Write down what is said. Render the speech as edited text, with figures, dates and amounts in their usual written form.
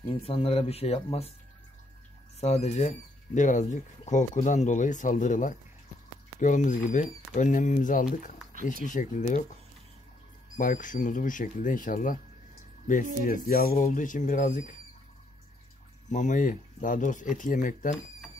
İnsanlara bir şey yapmaz. Sadece birazcık korkudan dolayı saldırırlar. Gördüğünüz gibi önlemimizi aldık. Hiçbir şekilde yok. Baykuşumuzu bu şekilde inşallah besleyeceğiz. Yavru olduğu için birazcık mamayı, daha doğrusu eti yemekten